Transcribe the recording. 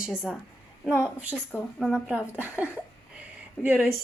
Się za, no wszystko, no naprawdę. Biorę się.